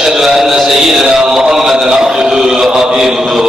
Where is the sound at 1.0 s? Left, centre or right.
Right.